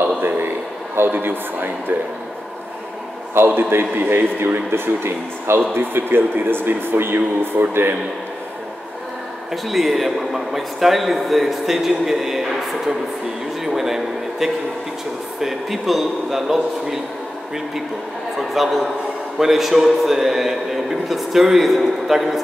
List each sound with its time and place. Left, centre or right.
0.2 s a man's voice: right
3.4 s a man's voice: right
7.2 s speech: right
9.5 s a man's voice: centre
18.5 s a man's voice: centre